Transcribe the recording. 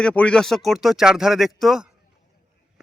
পরিদর্শক করতো, চারধারে দেখতো।